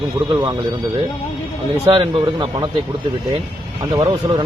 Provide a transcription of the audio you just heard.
கொடுக்கல் வாங்கல் இருந்தது. அந்த நிசார் என்பவருக்கு நான் பணத்தை கொடுத்து விட்டேன். அந்த வரவு செலவு.